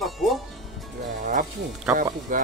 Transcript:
Gapu. Kapa. Gapu.